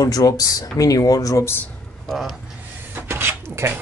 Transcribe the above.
Wardrobes, mini wardrobes. Okay.